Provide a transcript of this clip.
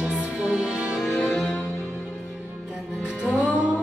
Swoje. Ten, kto